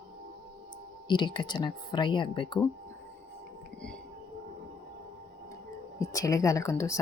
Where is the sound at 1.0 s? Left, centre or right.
Centre.